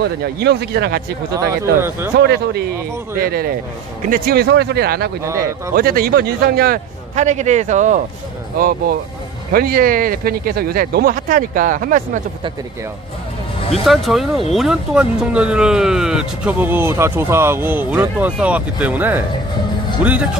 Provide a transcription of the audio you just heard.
거든요. 이명수 기자랑 같이 고소당했던 서울의 소리. 아, 서울의 소리? 네네네. 근데 지금 서울의 소리는 안 하고 있는데 어쨌든 이번 윤석열 탄핵에 대해서 뭐 변희재 대표님께서 요새 너무 핫하니까 한 말씀만 좀 부탁드릴게요. 일단 저희는 5년 동안 윤석열을 지켜보고 다 조사하고 5년 동안 싸워왔기 때문에 우리 이제.